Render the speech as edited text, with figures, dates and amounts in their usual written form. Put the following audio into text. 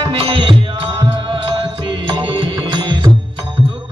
आसी.